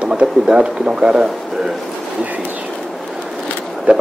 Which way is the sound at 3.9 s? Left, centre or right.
Right.